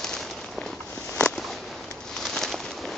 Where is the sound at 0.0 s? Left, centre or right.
Centre.